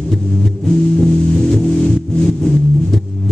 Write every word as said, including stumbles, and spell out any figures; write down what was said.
(no speech)